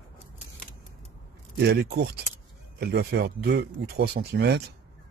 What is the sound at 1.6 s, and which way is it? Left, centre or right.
Speech, right.